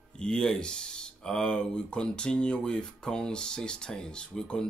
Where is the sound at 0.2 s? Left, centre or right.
Centre.